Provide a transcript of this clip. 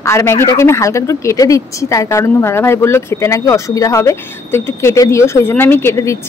আর ম্যাগিটাকে আমি হালকা একটু কেটে দিচ্ছি, তার কারণ দাদাভাই বললো খেতে নাকি অসুবিধা হবে, তো একটু কেটে দিও, সেই জন্য আমি কেটে দিচ্ছি।